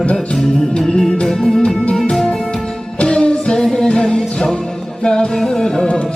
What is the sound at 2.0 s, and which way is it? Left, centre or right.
Music, centre.